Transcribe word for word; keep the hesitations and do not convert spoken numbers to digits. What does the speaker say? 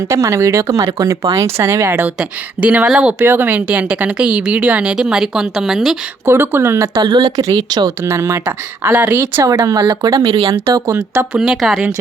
అంటే మన వీడియోకి మరికొన్ని పాయింట్స్ అనేవి యాడ్ అవుతాయి. దీనివల్ల ఉపయోగం ఏంటి అంటే కనుక ఈ వీడియో అనేది మరికొంతమంది కొడుకులున్న తల్లులకి రీచ్ అవుతుందన్నమాట. అలా రీచ్ అవ్వడం వల్ల కూడా మీరు ఎంతో కొంత పుణ్యకార్యం.